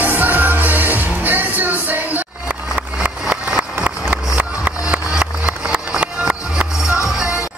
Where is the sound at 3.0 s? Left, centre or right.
Centre.